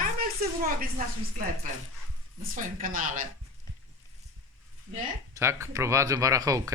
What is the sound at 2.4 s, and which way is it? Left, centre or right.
Speech, right.